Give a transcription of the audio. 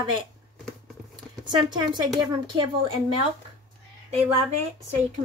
Love it. Sometimes I give them kibble and milk. They love it, so you can